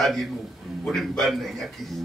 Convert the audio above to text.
Adeɛ no o, wo ne me ba no na anya case.